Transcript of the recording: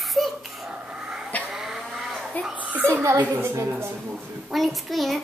Sick. You're saying that like it's a good thing. When it's green,